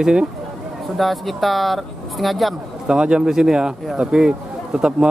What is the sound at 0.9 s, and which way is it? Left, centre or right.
Speech, centre.